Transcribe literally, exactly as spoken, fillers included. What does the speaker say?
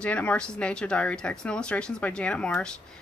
Janet Marsh's Nature Diary, text and illustrations by Janet Marsh.